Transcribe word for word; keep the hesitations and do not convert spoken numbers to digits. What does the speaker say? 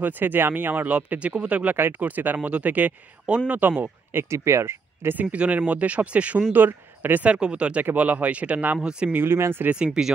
হচ্ছে যে আমি আমার লফটে যে কবুতরগুলো কালেক্ট করছি তার মধ্য থেকে অন্যতম একটি পেয়ার রেসিং পিজনের মধ্যে সবচেয়ে সুন্দর রেসার কবুতর যাকে বলা হয়, সেটার নাম হচ্ছে মিউলিম্যান্স রেসিং পিজন।